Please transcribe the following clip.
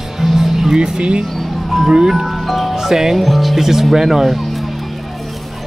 Yuffie, Rude, Sang. This is Reno.